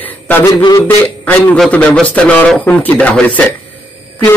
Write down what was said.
তাদের বিরুদ্ধে আইনগত ব্যবস্থা নেওয়ার হুমকি দেওয়া হয়েছে। প্রিয়।